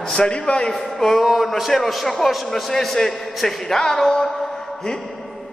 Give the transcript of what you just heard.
Saliva, no sé, los ojos, no sé, se giraron. ¿Sí?